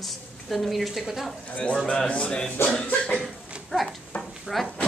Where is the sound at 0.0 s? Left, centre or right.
Centre.